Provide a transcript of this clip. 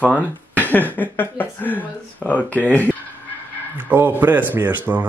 Fun? Yes, it was. Okay. Ovo presmiješno.